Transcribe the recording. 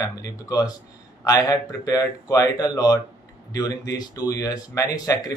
Family, because I had prepared quite a lot during these 2 years. Many sacrifices.